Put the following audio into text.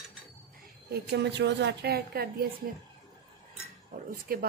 1 चम्मच rose water add कर दिया इसमें और उसके बाद।